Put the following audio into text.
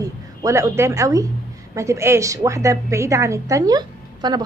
ولا قدام قوي، ما تبقاش واحدة بعيدة عن التانية. فأنا.